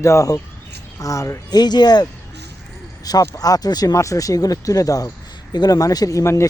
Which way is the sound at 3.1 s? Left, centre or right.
Left.